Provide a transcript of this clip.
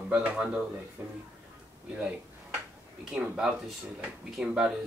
Brother Hundo, like, feel me? We came about this shit, like, we came about it.